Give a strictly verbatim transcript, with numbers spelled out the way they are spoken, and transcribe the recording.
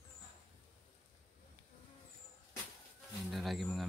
Ini lagi mengambil.